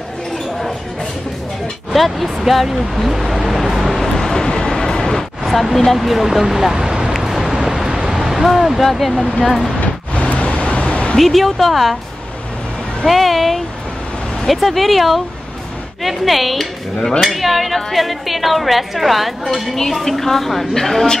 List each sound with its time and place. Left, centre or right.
1.9 s speech: centre
4.2 s vehicle: centre
5.9 s speech: centre
6.7 s a sound: right
7.2 s a sound: centre
8.5 s a woman's voice: centre
9.8 s a sound: left
11.1 s a woman's voice: centre
13.0 s a woman's voice: centre
19.7 s a woman's voice: centre